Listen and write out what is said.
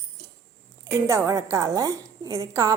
இந்த உழக்கால இது.